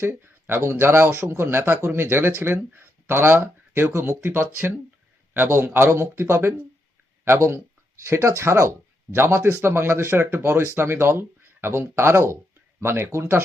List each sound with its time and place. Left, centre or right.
0.2 s a man's voice: right
4.2 s a man's voice: right
11.1 s speech: right